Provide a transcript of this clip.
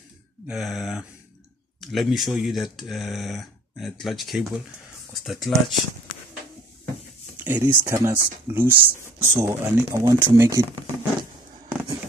Let me show you that clutch cable, because the clutch, it is kind of loose, so I want to make it.